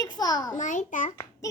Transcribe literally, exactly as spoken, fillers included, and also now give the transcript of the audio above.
Maita.